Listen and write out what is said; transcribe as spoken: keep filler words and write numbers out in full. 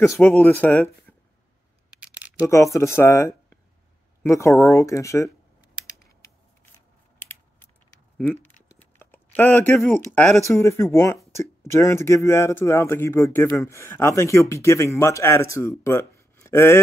Can swivel his head. Look off to the side. Look heroic and shit. Uh, give you attitude if you want to, Jiren to give you attitude. I don't think he will give him. I don't think he'll be giving much attitude, but it